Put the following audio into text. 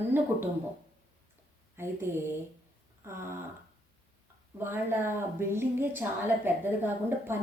చిన్న కుటుంబం. అయితే వాళ్ళ బిల్డింగే చాలా పెద్దది కాకుండా.